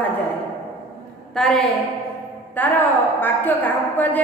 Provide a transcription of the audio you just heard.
କୁହାଯାଏ। ତାର ବାକ୍ୟ କାହାକୁ କୁହାଯାଏ?